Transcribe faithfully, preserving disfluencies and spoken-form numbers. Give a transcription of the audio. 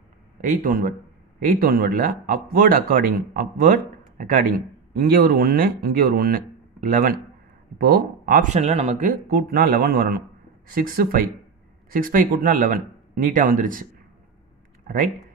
Eighth one word. Eighth one வேர்டில் upward according, upward according இங்கே ஒரு ஒன்று, இங்கே ஒரு ஒன்று, லெவன். இப்போது ஆப்ஷனில் நமக்கு கூட்டினா லெவன் வரணும். Six five, six five கூட்டினா லெவன், நீட்டாக வந்துருச்சு. ரைட்.